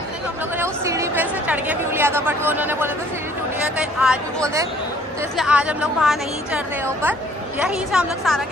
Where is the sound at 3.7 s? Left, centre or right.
Centre.